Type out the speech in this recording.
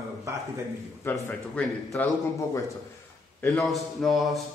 Parti dai migliori. Perfetto, quindi traduco un po' questo. E nos